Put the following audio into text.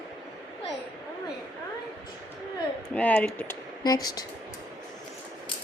Very good. Next.